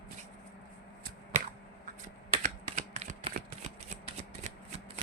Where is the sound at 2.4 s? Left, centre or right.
Right.